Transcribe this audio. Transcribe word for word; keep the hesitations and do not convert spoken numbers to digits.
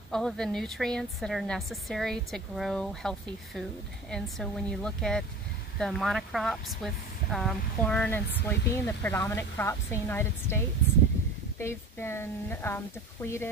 All of the nutrients that are necessary to grow healthy food. And so when you look at the monocrops with um, corn and soybean, the predominant crops in the United States, they've been um, depleted.